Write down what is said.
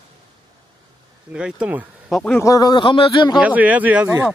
Şimdi kayıtta mı? Bak bakayım yukarıda rakam yazıyor mu yukarıda? Yazıyor. Tamam.